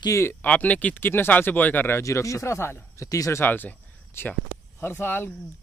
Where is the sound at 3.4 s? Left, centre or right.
Left.